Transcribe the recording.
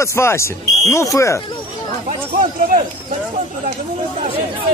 Îți face? Nu fă! Faci contră, bă! Faci contră, dacă nu, nu stai așa.